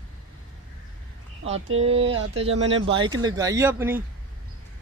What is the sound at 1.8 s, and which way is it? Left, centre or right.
Speech, centre.